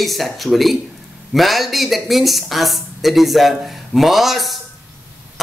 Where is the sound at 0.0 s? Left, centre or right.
Centre.